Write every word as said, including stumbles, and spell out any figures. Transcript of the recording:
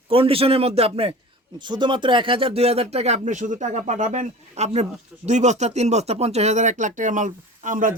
কন্ডিশনের মধ্যে আপনি শুধুমাত্র এক হাজার দুই হাজার টাকা আপনি শুধু টাকা পাঠাবেন, আপনি দুই বস্তা তিন বস্তা পঞ্চাশ হাজার এক লাখ টাকার মাল আমরা।